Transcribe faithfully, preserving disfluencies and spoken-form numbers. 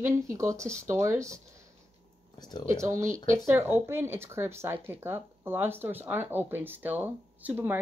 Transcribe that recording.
Even if you go to stores, it's Still, yeah, only if they're curbside. open, it's curbside pickup. A lot of stores aren't open still. Supermarkets.